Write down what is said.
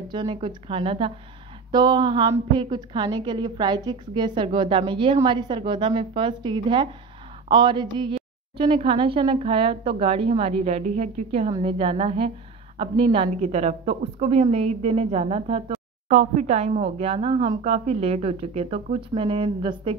बच्चों ने कुछ खाना था तो हम फिर कुछ खाने के लिए फ्राई चिक्स गए सरगोधा में। ये हमारी सरगोधा में फ़र्स्ट ईद है। और जी ये बच्चों ने खाना शाना खाया तो गाड़ी हमारी रेडी है क्योंकि हमने जाना है अपनी नानी की तरफ, तो उसको भी हमने ईद देने जाना था। तो काफ़ी टाइम हो गया ना, हम काफ़ी लेट हो चुके। तो कुछ मैंने रास्ते।